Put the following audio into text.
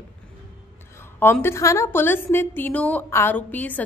औमटे थाना पुलिस ने तीनों आरोपी।